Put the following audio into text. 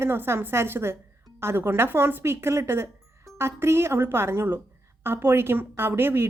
സംസാരിച്ചത്, അതുകൊണ്ടാ ഫോൺ സ്പീക്കറിലിട്ടത്. അത്രയേ അവൾ പറഞ്ഞുള്ളൂ. അപ്പോഴേക്കും അവിടെ.